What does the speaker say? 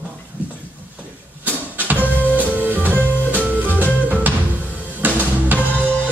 (no speech)